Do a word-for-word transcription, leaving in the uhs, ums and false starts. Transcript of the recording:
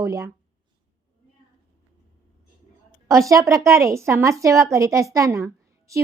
अशा प्रकारे समाजसेवा करीत असताना.